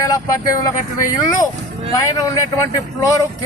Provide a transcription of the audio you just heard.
2018లో కట్టిన ఇల్లు పైన ఉండేటువంటి ఫ్లోరు.